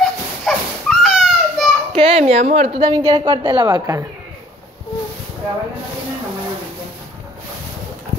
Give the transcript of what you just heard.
¿Qué, mi amor? ¿Tú también quieres corte de la vaca? La vaca no tiene nombre.